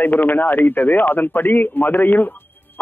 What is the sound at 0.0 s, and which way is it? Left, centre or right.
A man's voice, left.